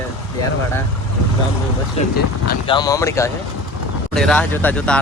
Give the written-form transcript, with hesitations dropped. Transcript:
ડેરવાડા ગામનું bus stand છે અને ગામ અમણીકા છે. આપણે રાહ જોતા જોતા.